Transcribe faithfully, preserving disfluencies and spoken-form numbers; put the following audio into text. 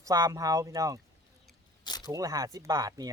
ฟาร์มเฮาส์พี่น้อง ถุงละห้าสิบบาทเนี่ย